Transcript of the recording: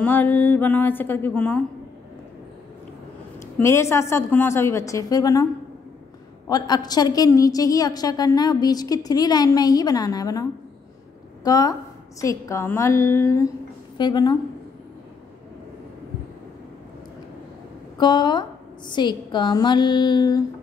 कमल बनाओ, ऐसे करके घुमाओ, मेरे साथ साथ घुमाओ सभी बच्चे। फिर बनाओ, और अक्षर के नीचे ही अक्षर करना है और बीच की 3 लाइन में ही बनाना है। बनाओ, क से कमल, फिर बनाओ क से कमल।